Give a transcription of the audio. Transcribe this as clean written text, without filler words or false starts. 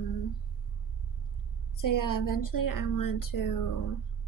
So yeah, eventually I want to